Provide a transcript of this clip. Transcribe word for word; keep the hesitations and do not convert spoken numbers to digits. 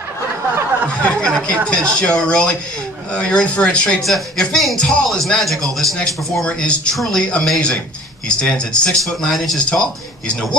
We're going to keep this show rolling. Uh, you're in for a treat. Uh, if being tall is magical, this next performer is truly amazing. He stands at six foot nine inches tall. He's an award.